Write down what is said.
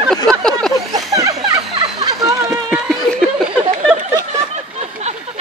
Bye.